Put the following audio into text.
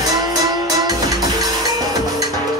(no speech)